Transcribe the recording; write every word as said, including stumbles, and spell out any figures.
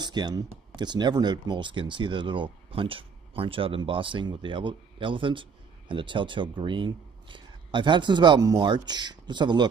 Skin. It's an Evernote Moleskine. See the little punch, punch out embossing with the ele- elephant and the telltale green. I've had it since about March. Let's have a look.